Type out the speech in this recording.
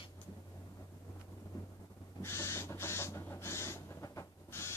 (no speech)